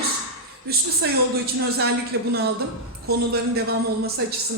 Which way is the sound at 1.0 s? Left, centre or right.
Right.